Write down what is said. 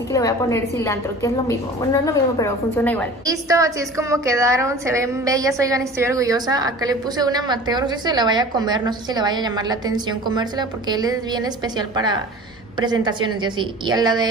Así que le voy a poner cilantro, que es lo mismo. Bueno, no es lo mismo, pero funciona igual. Listo, así es como quedaron. Se ven bellas, oigan, estoy orgullosa. Acá le puse una a Mateo, no sé si se la vaya a comer, no sé si le vaya a llamar la atención comérsela, porque él es bien especial para presentaciones y así. Y a la de